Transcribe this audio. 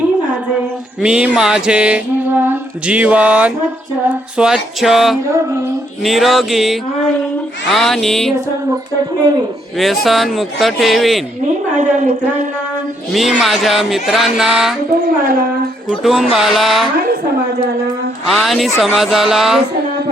मी माझे मी माझे जीवन जीवन स्वच्छ, स्वच्छ, निरोगी निरोगी आणि आणि व्यसनमुक्त ठेवीन. व्यसनमुक्त ठेवीन. मी माझ्या मित्रांना, मी माझ्या मित्रांना, कुटुंबाला कुटुंबाला आणि समाजाला आणि समाजाला. व्यसना.